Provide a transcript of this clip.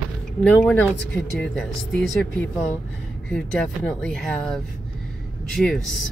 No one else could do this. These are people who definitely have juice.